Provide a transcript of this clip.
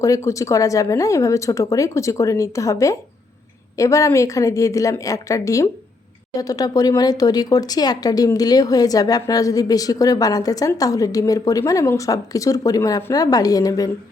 করে কুচি করা যাবে না, এভাবে ছোট করে কুচি করে নিতে হবে। এবার আমি এখানে দিয়ে দিলাম একটা ডিম। যতটা পরিমাণে তৈরি করছি একটা ডিম দিলেই হয়ে যাবে। আপনারা যদি বেশি করে বানাতে চান তাহলে ডিমের পরিমাণ এবং সব কিছুর পরিমাণ আপনারা বাড়িয়ে নেবেন।